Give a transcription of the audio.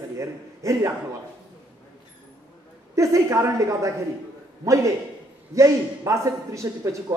हेरिराख्नु होला। त्यसै कारणले गर्दाखेरि मैले यही 62-63 पछिको।